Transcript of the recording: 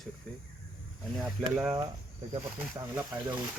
शकते आणि आपल्याला त्याच्यापासून चांगला फायदा होऊ शकतो.